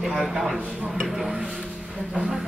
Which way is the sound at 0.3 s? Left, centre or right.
Centre.